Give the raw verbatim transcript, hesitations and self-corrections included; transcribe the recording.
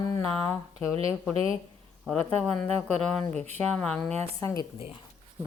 नाव ठेवले. पुढे व्रतबंध करून भिक्षा मागण्यास सांगितले.